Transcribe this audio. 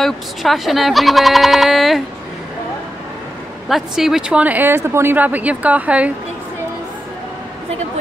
Hope's trashing everywhere. Let's see which one it is, the bunny rabbit you've got, Hope. This is, it's like a